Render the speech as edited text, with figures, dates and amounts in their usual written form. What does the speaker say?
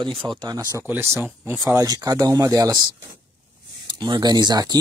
Podem faltar na sua coleção. Vamos falar de cada uma delas. Vamos organizar aqui.